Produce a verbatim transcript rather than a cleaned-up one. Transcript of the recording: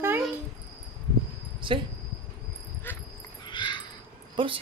Say. Say.